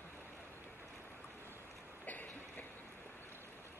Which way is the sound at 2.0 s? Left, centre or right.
Left.